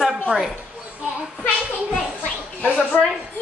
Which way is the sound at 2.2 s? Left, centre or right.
Left.